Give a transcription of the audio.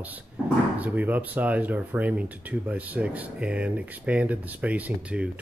Is that we've upsized our framing to 2x6 and expanded the spacing to